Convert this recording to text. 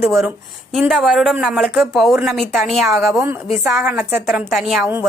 வரும். இந்த வருடம் நம்மளுக்கு பௌர்ணமி தனியாகவும் விசாக நட்சத்திரம் தனியாகவும்.